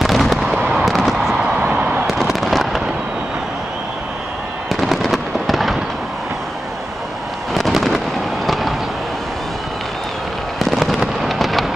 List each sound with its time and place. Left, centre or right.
0.0 s fireworks: centre
4.6 s fireworks: centre
7.5 s a sound: centre
10.6 s fireworks: centre